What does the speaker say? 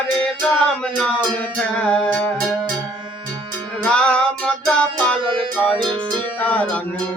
রাম নাম ধ্যান। রাম আজ্ঞা পালন করে সীতারণ।